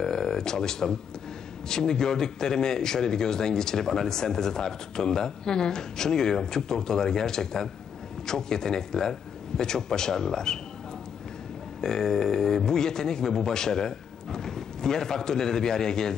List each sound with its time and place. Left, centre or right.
0.0 s a man's voice: centre
11.8 s a man's voice: centre